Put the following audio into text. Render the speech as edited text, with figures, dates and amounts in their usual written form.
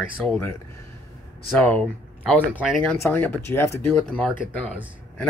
I sold it. So I wasn't planning on selling it, but you have to do what the market does. And